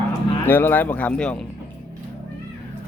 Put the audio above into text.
เนี่ยละลายบักขามที่ของ